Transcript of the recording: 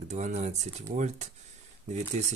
12 вольт, 2000.